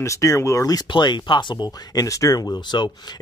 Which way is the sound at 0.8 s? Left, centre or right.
Left.